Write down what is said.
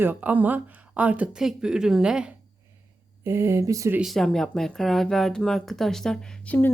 Yok ama artık tek bir ürünle bir sürü işlem yapmaya karar verdim arkadaşlar. Şimdi.